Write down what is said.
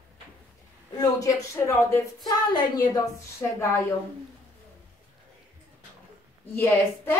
Ludzie przyrody wcale nie dostrzegają. Jestem.